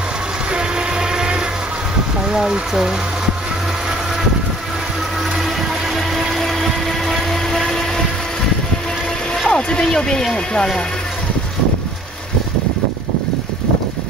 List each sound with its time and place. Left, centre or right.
0.5 s music: right
2.3 s speech: centre
6.1 s a sound: centre
9.5 s speech: centre